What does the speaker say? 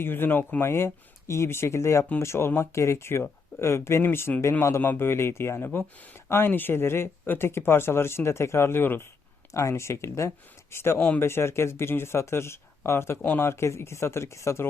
Yüzüne okumayı iyi bir şekilde yapmış olmak gerekiyor. Benim için, benim adıma böyleydi yani bu. Aynı şeyleri öteki parçalar için de tekrarlıyoruz. Aynı şekilde. İşte 15'er kez birinci satır, artık 10'ar kez iki satır iki satır.